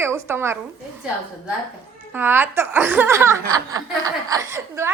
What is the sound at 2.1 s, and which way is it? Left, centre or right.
Speech, centre.